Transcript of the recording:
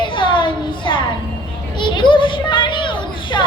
জয় নিশান। 21 মানে উৎসব।